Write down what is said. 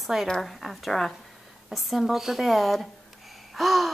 Later, after I assembled the bed.